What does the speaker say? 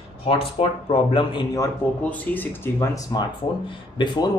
Hotspot problem in your Poco C61 smartphone. Before